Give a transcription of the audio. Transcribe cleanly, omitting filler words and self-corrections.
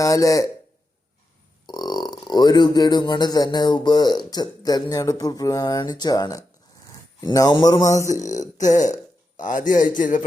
ഒരു ഗഡു കൊണ്ട് തന്നെ ഉപ തെരഞ്ഞെടുപ്പ് പ്രമാണിച്ചാണ്. നവംബർ മാസത്തെ ആദ്യ ആഴ്ചയിലെ.